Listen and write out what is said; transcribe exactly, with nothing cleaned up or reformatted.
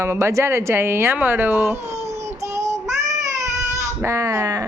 બજારે જાય, અહીંયા મળો. બાય.